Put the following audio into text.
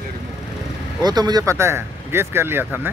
वो तो मुझे पता है, गेस कर लिया था मैं।